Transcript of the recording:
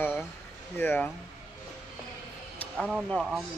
Yeah. I don't know. I'm